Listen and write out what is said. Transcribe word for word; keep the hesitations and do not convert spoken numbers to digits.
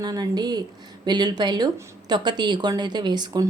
వెల్లుల్లిపాయలు తొక్క తీయకుండా అయితే వేసుకుంటున్నాను.